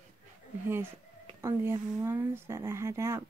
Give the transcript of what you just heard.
And here's on the other ones that I had out.